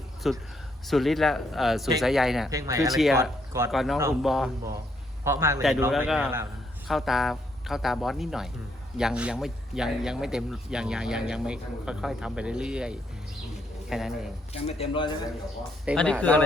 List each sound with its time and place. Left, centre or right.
0.2 s speech: centre
2.5 s a man's voice: centre
2.9 s a man's voice: centre
14.5 s speech: left
15.9 s speech: centre